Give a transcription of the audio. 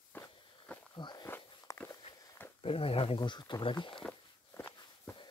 Pero no hay ningún susto por aquí.